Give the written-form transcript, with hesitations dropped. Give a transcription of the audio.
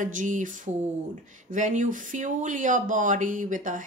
Energy food. When you fuel your body with a